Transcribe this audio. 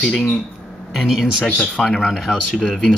Feeding any insects I find around the house to the